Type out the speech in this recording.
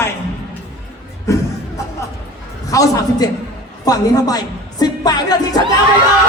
เขา 37 ฝั่งนี้ทำไป 18 วินาทีชนะไปเลย